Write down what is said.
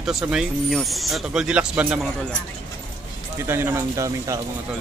Ito sa may Muñoz. Ano to, Goldilocks banda mga tol. Ah. Kita nyo naman ang daming tao mga tol.